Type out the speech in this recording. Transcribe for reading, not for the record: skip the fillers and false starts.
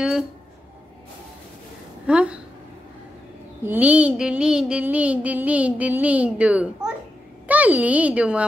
Hã? Lindo, lindo, lindo, lindo, lindo. Tá lindo, mamãe.